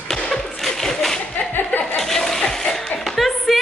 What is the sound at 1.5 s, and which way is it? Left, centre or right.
Chuckle, left.